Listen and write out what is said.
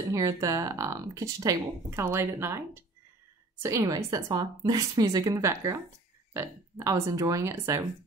Here at the kitchen table, kind of late at night. So anyways, that's why there's music in the background, but I was enjoying it, so.